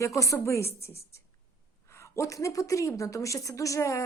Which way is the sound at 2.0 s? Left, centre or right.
Left.